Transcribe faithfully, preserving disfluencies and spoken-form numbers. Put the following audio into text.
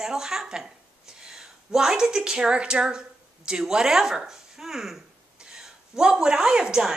That'll happen. Why did the character do whatever? Hmm. What would I have done?